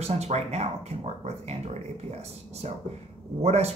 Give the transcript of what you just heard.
Sense right now can work with AndroidAPS. So what I